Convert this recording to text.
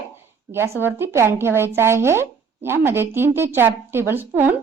गॅसवरती पॅन ठेवायचा आहे. यामध्ये 3 ते 4 टेबलस्पून.